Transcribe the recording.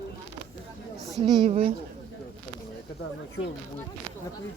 Сливы.